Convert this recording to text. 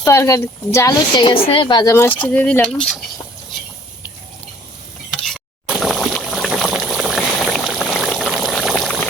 তরকারি জাল উঠে গেছে, ভাজা মাছটি দিয়ে দিলাম।